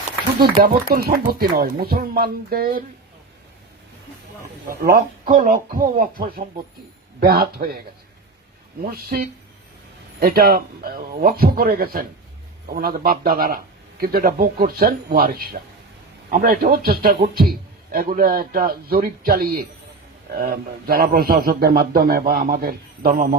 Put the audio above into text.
শুধু দেবোত্তর সম্পত্তি নয়, মুসলমানদের লক্ষ লক্ষ ওয়াকফ সম্পত্তি ব্যাহত হয়ে গেছে। মসজিদ এটা ওয়াকফ করে গেছেন ওনাদের বাপ দাদারা, কিন্তু এটা ভোগ করছেন ওয়ারিশরা। আমরা এটাও চেষ্টা করছি এগুলো একটা জরিপ চালিয়ে জেলা প্রশাসকদের মাধ্যমে বা আমাদের ধর্ম।